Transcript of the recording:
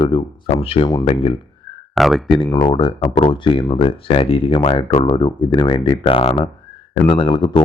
ഒരു സംശയമുണ്ടെങ്കിൽ, ആ വ്യക്തി നിങ്ങളോട് അപ്രോച്ച് ചെയ്യുന്നത് ശാരീരികമായിട്ടുള്ളൊരു ഇതിനു വേണ്ടിയിട്ടാണ് എന്ന് നിങ്ങൾക്ക്.